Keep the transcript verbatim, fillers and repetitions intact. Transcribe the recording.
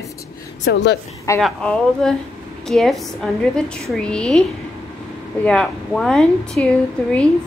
So look, I got all the gifts under the tree. We got one, two, three,